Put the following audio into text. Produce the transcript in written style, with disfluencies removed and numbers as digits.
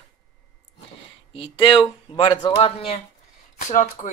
I tył, bardzo ładnie. W środku.